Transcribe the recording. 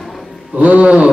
हो।